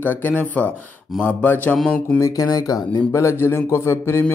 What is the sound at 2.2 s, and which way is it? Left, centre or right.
Speech, left.